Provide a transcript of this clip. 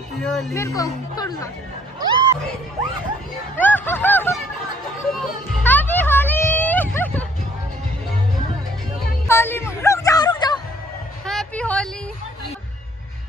मेरे को थोड़ा सा। हैप्पी होली। होली, रुक जाओ रुक जाओ। हैप्पी होली।